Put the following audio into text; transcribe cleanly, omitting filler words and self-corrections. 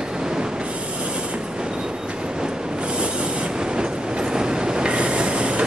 (no speech)